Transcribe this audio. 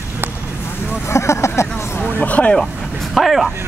早いわ早いわ。